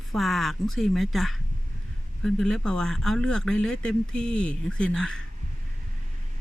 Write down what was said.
ฝากจั่งซี้แหมจ้ะ เพิ่นก็เลยบอกว่า เอาเลือกได้เลยเต็มที่จั่งซี้นะ